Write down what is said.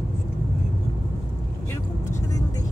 এরকম তো সেদিন দেখি।